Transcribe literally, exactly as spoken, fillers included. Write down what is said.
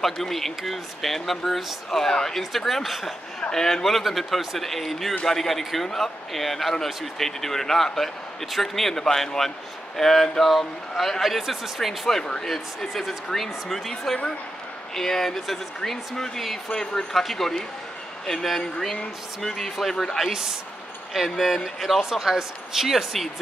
Gumi Inku's band members' uh, Instagram, and one of them had posted a new Gari Gari Kun up, and I don't know if she was paid to do it or not, but it tricked me into buying one. And um, I, I, it's just a strange flavor. It's, it says it's green smoothie flavor, and it says it's green smoothie flavored kakigori, and then green smoothie flavored ice, and then it also has chia seeds.